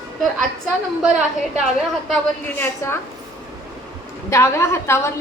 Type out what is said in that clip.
तर आजचा नंबर आहे डाव्या हातावर लिहिण्याचा. डाव्या हातावर.